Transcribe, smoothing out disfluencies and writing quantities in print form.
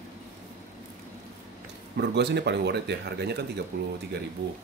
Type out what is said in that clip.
Menurut gue sih ini paling worth it ya. Harganya kan 33.000.